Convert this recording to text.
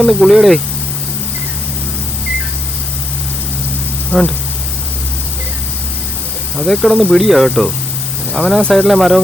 ഒന്ന് കുളിയടേ. വേണ്ട, അതേ കിടന്ന് പിടിയാ കേട്ടോ. അവനാ സൈഡിലെ മരവും.